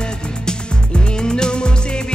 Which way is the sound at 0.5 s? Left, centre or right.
Left.